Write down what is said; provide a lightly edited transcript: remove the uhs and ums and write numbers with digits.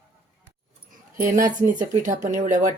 हे नाचणीचं पीठ आपण एवढ्या वाट.